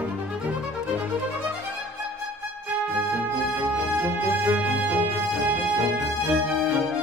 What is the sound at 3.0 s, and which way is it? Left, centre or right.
Music, right.